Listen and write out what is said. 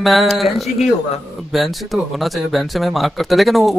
मैं बैंशी ही होगा। बेंच तो होना चाहिए, बेंच में मार्क करता, लेकिन वो।